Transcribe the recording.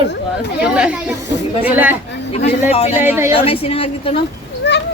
Pilay, pilay, pilay, pilay na yun. May sinangag dito, no?